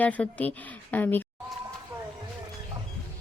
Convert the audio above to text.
আর সত্যি।